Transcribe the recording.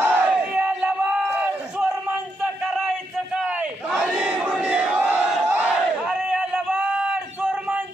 या लबाड चोरमांचं करायचं काय? अरे या लबाड चोरमांचं.